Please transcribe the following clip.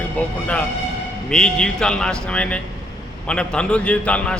పోకుండా మీ జీవితాలు నాశనమైనాయి, మన తండ్రుల జీవితాలు నాశనం.